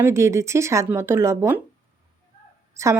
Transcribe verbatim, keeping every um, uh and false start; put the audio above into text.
আমি দিয়ে দিচ্ছি স্বাদ মতো লবণ।